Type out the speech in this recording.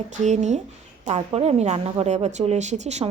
খেয়ে নিয়ে তারপরে আমি রান্নাঘরে আবার চলে এসেছি।